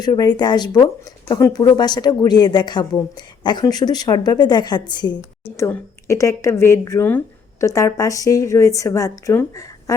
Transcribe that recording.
শ্বশুর বাড়িতে আসবো তখন পুরো বাসাটা ঘুরিয়ে দেখাবো, এখন শুধু শর্টভাবে দেখাচ্ছি। তো এটা একটা বেডরুম, তো তার পাশেই রয়েছে বাথরুম। আর